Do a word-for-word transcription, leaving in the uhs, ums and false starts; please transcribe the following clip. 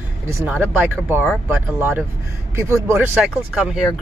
It is not a biker bar, but a lot of people with motorcycles come here.